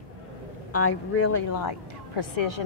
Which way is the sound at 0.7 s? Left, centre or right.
Left.